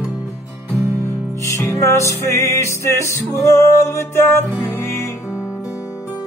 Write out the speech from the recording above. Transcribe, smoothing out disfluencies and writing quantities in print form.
She must face this world without me.